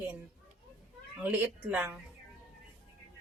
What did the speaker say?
Ang liit lang.